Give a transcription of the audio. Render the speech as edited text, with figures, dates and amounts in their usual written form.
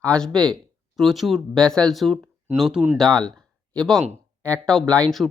আসবে প্রচুর basal sweet, নতুন ডাল এবং একটাও ব্লাইন্ড শুট।